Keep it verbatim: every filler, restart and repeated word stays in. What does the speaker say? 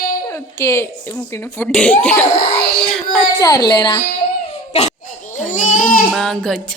Okay, നമുക്കിനി food കഴിക്കാം. അച്ചാറില്ലേനാ? നമ്മുടെ മാങ്ങ.